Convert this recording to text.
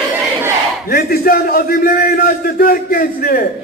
Yetişen azimli ve inançlı Türk gençliği.